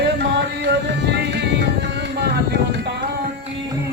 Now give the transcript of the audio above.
મારી અરજી ઉરમાં લ્યો તાકી.